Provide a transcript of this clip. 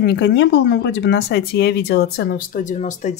Ценника не было, но вроде бы на сайте я видела цену в 199.